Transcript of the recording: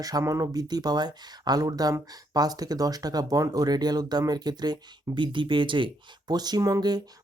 সামান্য বৃদ্ধি পাওয়ায় আলুর দাম 5 থেকে 10 টাকা বন্ড ও রেডি আলুর দামের ক্ষেত্রে বৃদ্ধি পেয়েছে। পশ্চিমবঙ্গে।